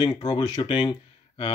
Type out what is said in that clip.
Troubleshooting.